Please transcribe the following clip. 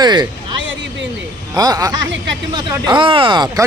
రాయి అరిగిపోయింది. కానీ కత్తి మాత్రం.